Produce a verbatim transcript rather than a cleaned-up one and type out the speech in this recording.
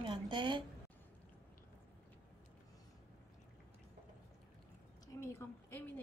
안 돼. 에미 이거, 에미는.